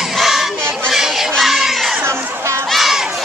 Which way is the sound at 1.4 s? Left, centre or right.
Centre.